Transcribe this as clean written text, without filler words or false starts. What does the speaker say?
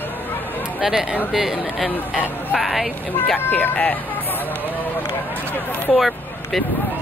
That it ended and it ended at 5, and we got here at 4:50.